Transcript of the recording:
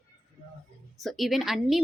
So even అన్ని.